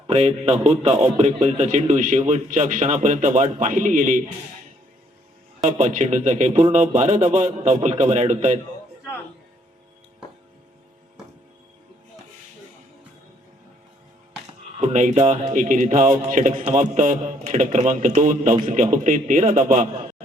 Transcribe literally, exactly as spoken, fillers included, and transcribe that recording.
प्रयत्न होता. Of break चेंडू, शेवटच्या क्षणापर्यंत वाट पाहिली गेली. पाच चेंडूंचा खेळ पूर्ण, बारा धावा धावफलकावर ॲड होत आहेत. पुन्हा एकदा एकेरी धाव, षटक समाप्त. षटक क्रमांक दोन, धावसंख्या होते तेरा धावा.